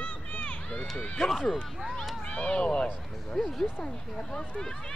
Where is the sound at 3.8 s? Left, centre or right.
Left.